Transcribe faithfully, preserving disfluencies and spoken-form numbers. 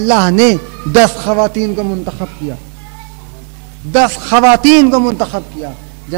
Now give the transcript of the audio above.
अल्लाह ने दस खवातीन को मुंतखब किया, दस खवातीन को मुंतखब किया।